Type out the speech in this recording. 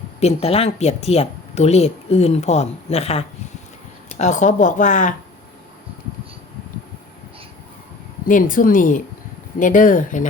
เป็นตารางเปรียบเทียบตัวเลขอื่นพร้อมนะคะ ขอบอกว่า เน้นซุ่มนี่ เนเดอร์นะ